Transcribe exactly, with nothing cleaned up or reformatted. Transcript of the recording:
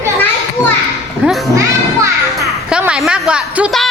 น้อยกว่า มากกว่าค่ะ เครื่องหมายมากกว่าถูกต้อง